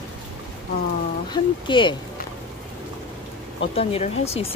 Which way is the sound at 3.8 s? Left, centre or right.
Left.